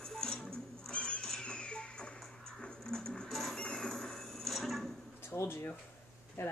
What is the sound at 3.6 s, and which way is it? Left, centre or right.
Music, centre.